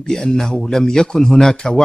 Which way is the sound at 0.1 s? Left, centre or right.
Centre.